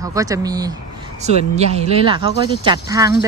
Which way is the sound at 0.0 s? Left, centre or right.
Centre.